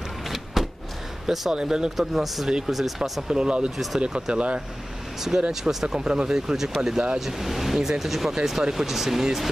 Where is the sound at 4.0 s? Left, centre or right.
Right.